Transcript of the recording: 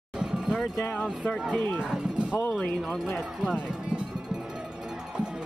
Third down, 13. Holding on last play.